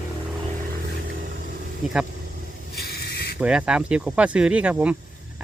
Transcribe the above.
นี่ครับ ถ้วยละ30ก็พอซื้อดีครับผม